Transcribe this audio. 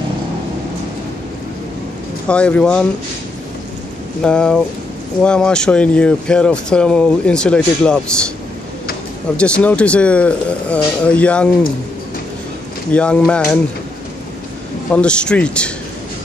Hi everyone. Now, why am I showing you a pair of thermal insulated gloves? I've just noticed a young man on the street.